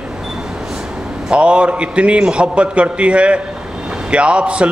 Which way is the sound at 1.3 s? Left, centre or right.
Right.